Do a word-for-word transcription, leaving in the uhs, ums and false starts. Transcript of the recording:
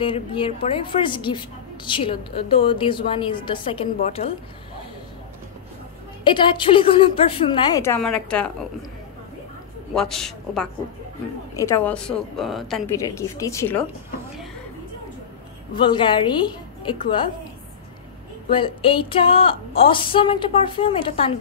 বিয়ের পরে first gift ছিল, though this one is the second bottle. এটা অ্যাকচুয়ালি কোনো পারফিউম না, এটা আমার একটা ওয়াচ ও বাকু। এটা অলসো তানবীরের গিফটই ছিল। বুলগারি একুয়া, ওয়েল, এইটা অসাম একটা পারফিউম। এটা।